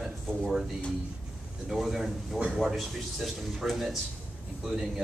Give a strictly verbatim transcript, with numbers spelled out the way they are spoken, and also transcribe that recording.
For the, the northern, North Water Distribution System improvements, including.